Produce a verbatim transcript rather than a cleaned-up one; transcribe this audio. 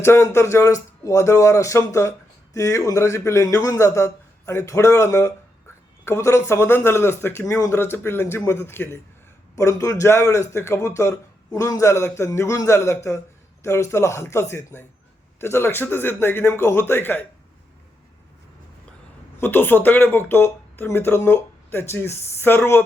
त्याच्यानंतर ज्यावेळेस वादळ वारा शमतं, ती उंदराची पिल्ले निघून जातात आणि थोड्या वेळानं कबुतराला समाधान झालेलं असतं की मी उंदराच्या पिल्लांची मदत केली. परंतु ज्या वेळेस ते कबूतर उडून जायला लागतं, निघून जायला लागतं, त्यावेळेस त्याला हलताच येत नाही. त्याच्या लक्षातच येत नाही की नेमकं होतं आहे काय. मग तो स्वतःकडे बघतो तर मित्रांनो, त्याची सर्व.